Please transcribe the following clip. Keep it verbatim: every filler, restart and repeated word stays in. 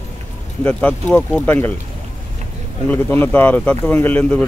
இந்த தத்துவ கூட்டங்கள் உங்களுக்கு தொண்ணூத்தாறு தத்துவங்கள்லேருந்து.